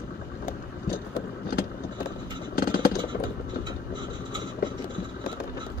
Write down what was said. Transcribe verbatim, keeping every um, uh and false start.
(no speech)